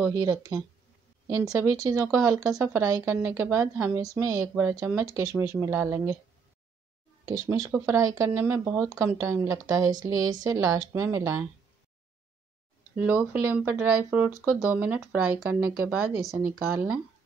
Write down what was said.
ही रखें। इन सभी चीज़ों को हल्का सा फ्राई करने के बाद हम इसमें 1 बड़ा चम्मच किशमिश मिला लेंगे। किशमिश को फ्राई करने में बहुत कम टाइम लगता है, इसलिए इसे लास्ट में मिलाएं। लो फ्लेम पर ड्राई फ्रूट्स को 2 मिनट फ्राई करने के बाद इसे निकाल लें।